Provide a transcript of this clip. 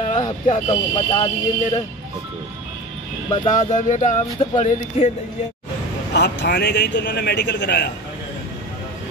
अब क्या कहूँ, बता दिए मेरे, बता दो बेटा, हम तो पढ़े लिखे नहीं है। आप थाने गई तो उन्होंने मेडिकल कराया?